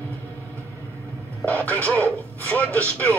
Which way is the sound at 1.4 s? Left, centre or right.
Left.